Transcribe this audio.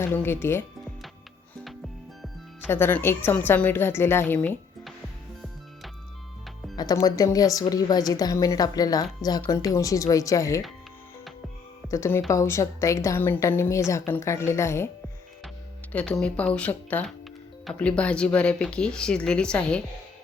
घालून घेते. साधारण 1 चमचा मीठ घातलेला आहे मी. आता मध्यम गॅसवर ही भाजी 10 मिनिट आपल्याला झाकण ठेवून शिजवायची आहे. तर तुम्ही पाहू शकता, एक 10 मिनिटांनी मी हे झाकण काढलेलं आहे. तर तुम्ही पाहू शकता, आपली भाजी बऱ्यापैकी शिजलेलीच आहे.